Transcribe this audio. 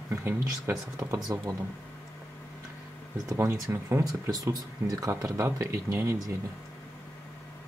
Механическая с автоподзаводом. Из дополнительных функций присутствует индикатор даты и дня недели.